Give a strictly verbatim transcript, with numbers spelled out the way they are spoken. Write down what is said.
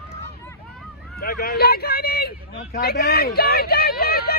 Go, Go, Kobe! Come on, Kobe! Go, go, go, go!